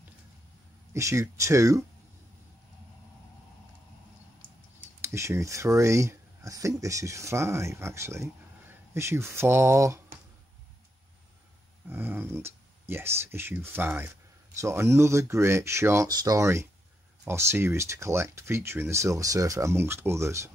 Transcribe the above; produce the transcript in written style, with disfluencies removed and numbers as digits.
Issue 2. Issue 3. I think this is 5 actually. Issue 4. And yes, issue 5. So another great short story or series to collect featuring the Silver Surfer amongst others.